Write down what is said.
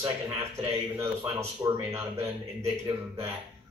Second half today, even though the final score may not have been indicative of that.